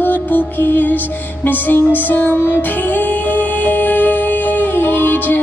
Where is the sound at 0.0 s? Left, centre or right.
Left.